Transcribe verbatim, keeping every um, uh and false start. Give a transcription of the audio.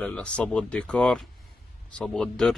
صبغ الديكور، صبغ الدرج.